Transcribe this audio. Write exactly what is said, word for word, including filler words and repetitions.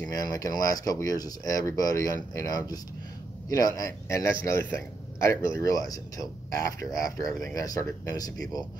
Man. Like in the last couple of years, just everybody, you know, just, you know, and, I, and that's another thing. I didn't really realize it until after, after everything. Then I started noticing people.